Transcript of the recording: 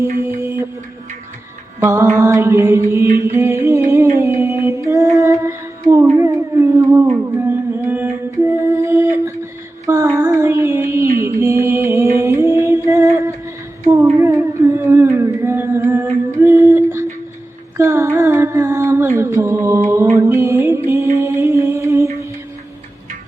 மாயையிலே நான் உழன்று உழன்று, மாயையிலே நான் உழன்று உழன்று காணாமல் போனேனே.